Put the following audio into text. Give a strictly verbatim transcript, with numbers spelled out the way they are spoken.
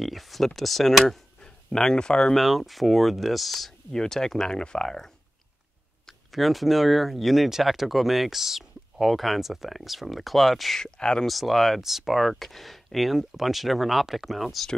The flip to center magnifier mount for this EOTech magnifier. If you're unfamiliar, Unity Tactical makes all kinds of things, from the clutch, Atom Slide, Spark, and a bunch of different optic mounts to